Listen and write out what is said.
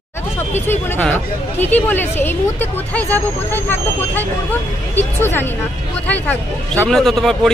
তো সব কিছুই বলে দিল, ঠিকই বলেছে। এই মুহূর্তে কোথায় যাব, কোথায় থাকবো, কোথায় পড়বো কিচ্ছু জানি না, কোথায় থাকবো। সামনে তো তোমার।